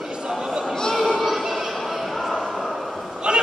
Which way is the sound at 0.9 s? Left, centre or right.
Centre.